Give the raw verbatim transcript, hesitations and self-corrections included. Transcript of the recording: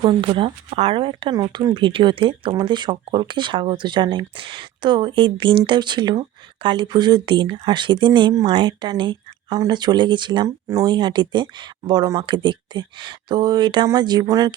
বন্ধুরা, আরও একটা নতুন ভিডিওতে তোমাদের সকলকে স্বাগত জানাই। তো এই দিনটা ছিল কালী পুজোর দিন, আর সেদিনে মায়ের টানে আমরা চলে গেছিলাম নৈহাটিতে বড় মাকে দেখতে। তো এটা আমার জীবনের।